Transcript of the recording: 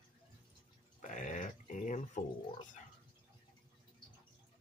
Back and forth.